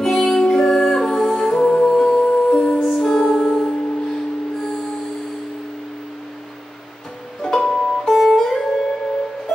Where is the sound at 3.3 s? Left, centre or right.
Centre.